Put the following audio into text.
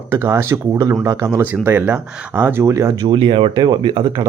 10 കാശ് കൂടുതൽ ഉണ്ടാക്കാമെന്നുള്ള ചിന്തയല്ല. ആ ജോലിയാവട്ടെ, അത്.